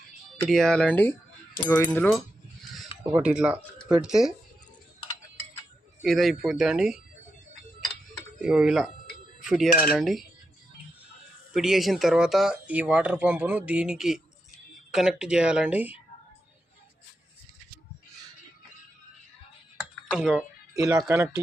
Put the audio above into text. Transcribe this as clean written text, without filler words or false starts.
Fit చేయాలండి. ఇగో ఇందులో ఒకటి ఇట్లా పెడితే ఇది అయిపోద్ది అండి. ఇగో ఇలా ఫిట్ చేయాలండి. ఫిట్ చేసిన తర్వాత ఈ వాటర్ పంపును దీనికి కనెక్ట్ చేయాలండి. ఇగో ఇలా కనెక్ట్.